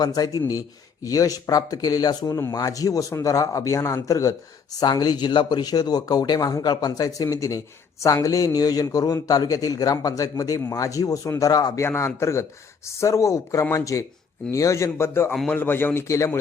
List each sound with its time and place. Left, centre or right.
0.0 s speech: left
4.8 s speech: left
7.3 s speech: left
11.8 s a man's voice: left
16.0 s speech: left